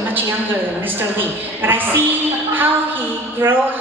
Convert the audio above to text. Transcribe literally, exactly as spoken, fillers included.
Much younger than Mister Lee, but I see how he grow.